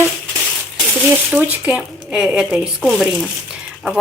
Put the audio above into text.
Дві штучки этой скумбрії.